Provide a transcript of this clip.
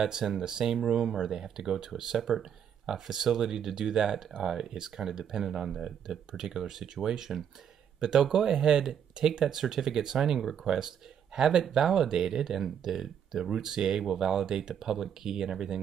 That's in the same room or they have to go to a separate facility to do that. It's kind of dependent on the particular situation. But they'll go ahead, take that certificate signing request, have it validated, and the RootCA will validate the public key and everything.